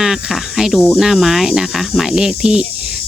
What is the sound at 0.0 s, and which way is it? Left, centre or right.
Speech, centre.